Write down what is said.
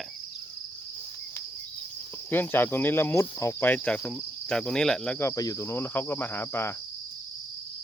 เคลื่อนจากตรงนี้แล้วมุดออกไปจากตรงนี้แหละ แล้วก็ไปอยู่ตรงนู้นแล้วเขาก็มาหาปลา